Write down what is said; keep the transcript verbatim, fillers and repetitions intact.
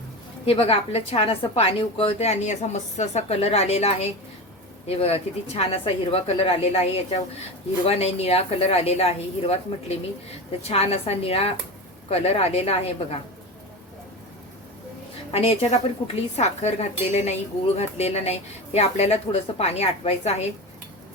हे बघा, आपलं छान असं पाणी उकळतंय आणि असा मस्त असा कलर आलेला आहे. हे बघा, किती छान असा हिरवा कलर आलेला आहे. याच्या हिरवा नाही, निळा कलर आलेला आहे. हिरवाच म्हटले मी, तर छान असा निळा कलर आलेला आहे बघा. आणि याच्यात आपण कुठलीही साखर घातलेलं नाही, गूळ घातलेला नाही. हे आपल्याला थोडंसं पाणी आटवायचं आहे.